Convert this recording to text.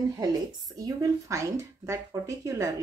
Helix, you will find that particularly